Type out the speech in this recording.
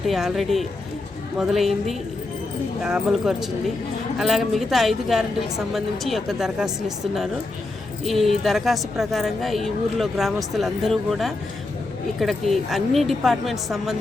Already మొదలైంది, అమలుపరిచింది. అలాగే మిగతా 5 గ్యారంటీలకు సంబంధించి ఈ యొక్క దరఖాస్తులు ఇస్తున్నారు. ఈ దరఖాస్తు ప్రకారంగా ఈ ఊర్లో గ్రామస్తులందరూ కూడా ఇక్కడికి అన్ని డిపార్ట్మెంట్స్ సంబంధించి.